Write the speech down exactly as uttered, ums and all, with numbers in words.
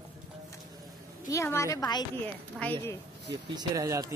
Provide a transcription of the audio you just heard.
ये हमारे भाई जी है, भाई जी ये पीछे रह जाती।